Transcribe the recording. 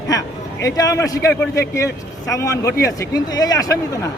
হ্যাঁ, এটা আমরা স্বীকার করি যে কে সামওয়ান ঘটিয়েছে, কিন্তু এই আসামি তো না।